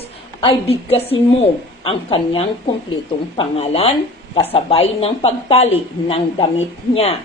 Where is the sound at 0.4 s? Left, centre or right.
Left.